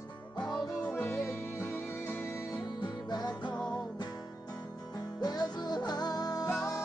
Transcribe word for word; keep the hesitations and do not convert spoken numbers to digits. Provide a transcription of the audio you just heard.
All the way back home. There's a